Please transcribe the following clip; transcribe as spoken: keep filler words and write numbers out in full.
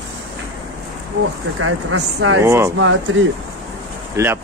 Ох, какая красавица, О. Смотри. Ляп.